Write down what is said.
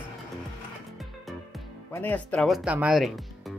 Bueno, ya se trabó esta madre.